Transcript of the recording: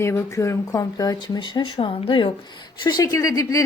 Bakıyorum komple açmışa, şu anda yok. Şu şekilde dipleri.